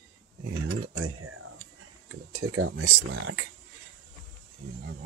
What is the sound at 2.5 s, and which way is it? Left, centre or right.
Speech, right.